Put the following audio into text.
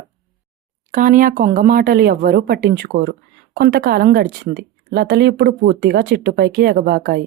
కానీ ఆ కొంగ మాటలు ఎవ్వరూ పట్టించుకోరు. కొంతకాలం గడిచింది. లతలు ఇప్పుడు పూర్తిగా చెట్టుపైకి ఎగబాకాయి.